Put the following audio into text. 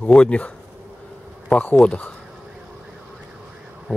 Годних походах.